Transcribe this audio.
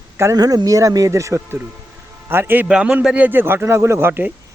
কারণ হলো মেয়েরা মেয়েদের শত্রু। আর এই ব্রাহ্মণবাড়িয়ায় যে ঘটনাগুলো ঘটে,